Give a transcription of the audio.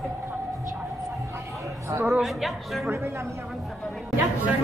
Photos? Yeah, sure. Yeah, sure.